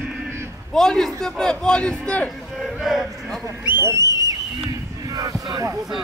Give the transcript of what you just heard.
Bolji ste, bre, bolji ste!